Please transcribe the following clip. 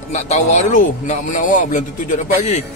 Nak tawar dulu, nak menawar belum tentu job dapat lagi.